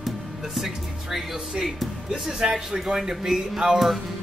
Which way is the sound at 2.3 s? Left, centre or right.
Centre.